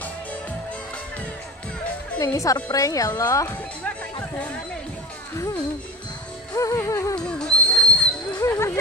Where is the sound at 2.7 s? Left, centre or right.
Left.